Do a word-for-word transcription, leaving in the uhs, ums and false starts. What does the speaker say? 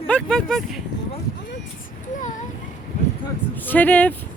Bak bak bak. Şeref.